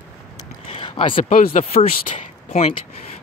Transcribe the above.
I suppose the first point